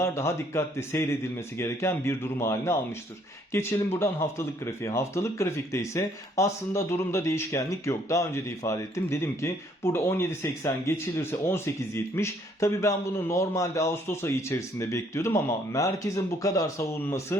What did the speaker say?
Daha dikkatli seyredilmesi gereken bir durum haline almıştır. Geçelim buradan haftalık grafiğe. Haftalık grafikte ise aslında durumda değişkenlik yok. Daha önce de ifade ettim. Dedim ki burada 17.80 geçilirse 18.70. Tabii ben bunu normalde Ağustos ayı içerisinde bekliyordum ama merkezin bu kadar savunması